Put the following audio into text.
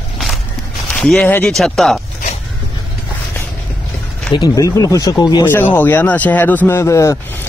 ये है जी छत्ता, लेकिन बिल्कुल खुश्क हो गया। खुश्क हो गया ना शहद उसमें।